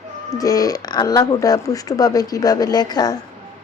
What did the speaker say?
যে আল্লাহুটা পুষ্টভাবে কিভাবে লেখা।